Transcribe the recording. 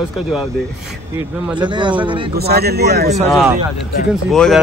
उसका जवाब दे। हीट में मतलब गुस्सा जल्दी आ जाता है। बहुत।